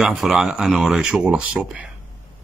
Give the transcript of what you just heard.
جعفر أنا وراي شغل الصبح.